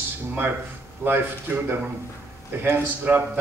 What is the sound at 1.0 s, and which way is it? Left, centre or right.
A man's voice, right.